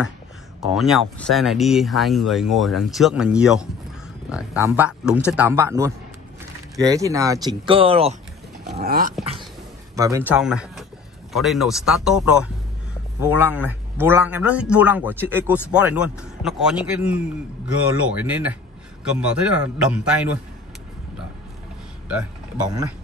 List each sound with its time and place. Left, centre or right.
0.7 s speech: centre; by 8.2 s right
8.7 s dog: right
9.2 s speech: centre